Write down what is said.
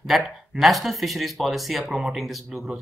That national fisheries policy are promoting this blue growth.